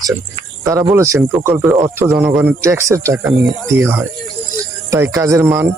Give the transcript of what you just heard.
তারা বলেছেন, প্রকল্পের অর্থ জনগণের ট্যাক্সের টাকা নিয়ে দিয়ে হয়, তাই কাজের মান।